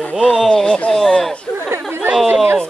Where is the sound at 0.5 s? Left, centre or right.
Centre.